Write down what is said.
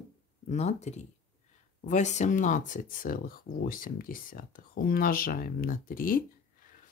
На 3. 18,8 умножаем на 3.